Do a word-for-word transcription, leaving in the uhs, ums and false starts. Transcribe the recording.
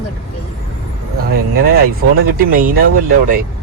ആ, എങ്ങനെ ഐഫോൺ കിട്ടി മെയിൻ ആവുമല്ലോ അവിടെ.